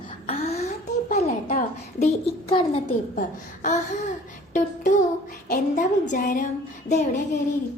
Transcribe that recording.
ആ തേപ്പല്ല കേട്ടോ, ദേ ഇക്കാണുന്ന തേപ്പ്. ആഹാ ടുട്ടു, എന്താ വിചാരം? ഇത് എവിടെയാ കയറി?